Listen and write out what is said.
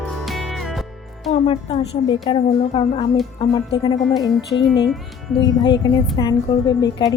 তো আমার তো আসা বেকার হলো, কারণ আমার তো এখানে কোনো এন্ট্রিই নেই। দুই ভাই এখানে স্নান করবে বেকারই।